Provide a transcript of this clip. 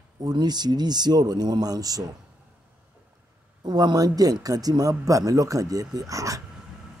Oríṣiríṣi ọ̀rọ̀ ni wọ́n máa ń sọ. Ó wá máa ń jẹ́ nǹkan tí máa ń bà mí lọ́kàn jẹ́ pé ah.